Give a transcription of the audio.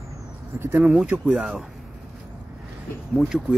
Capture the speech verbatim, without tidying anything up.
Hay que tener mucho cuidado. Mucho cuidado.